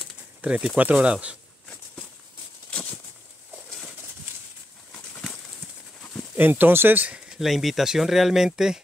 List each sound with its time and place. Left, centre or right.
0.4 s speech: centre
2.7 s a sound: centre
6.3 s speech: right
7.1 s speech: centre